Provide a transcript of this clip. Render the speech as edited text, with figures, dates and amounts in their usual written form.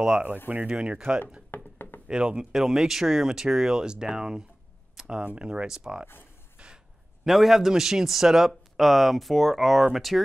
A lot, like when you're doing your cut, it'll make sure your material is down in the right spot. Now we have the machine set up for our material.